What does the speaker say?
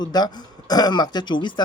सुद्धा मागच्या 24 तास.